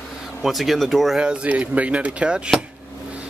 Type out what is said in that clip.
Once again, the door has a magnetic catch.